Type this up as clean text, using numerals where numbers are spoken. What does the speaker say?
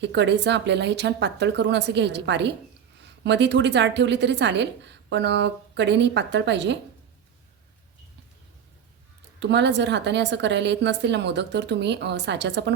हे कडेचं आपल्याला हे छान पातळ करून असं घ्यायची पारी. मध्ये थोडी जाड ठेवली तरी चालेल, पण कडेने पातळ पाहिजे. तुम्हाला जर हाताने असं करायला येत नसतील ना मोदक, तर तुम्ही साच्याचा पण.